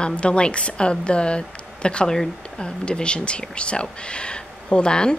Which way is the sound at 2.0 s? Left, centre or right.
Centre.